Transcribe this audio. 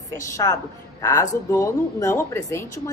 Fechado, caso o dono não apresente uma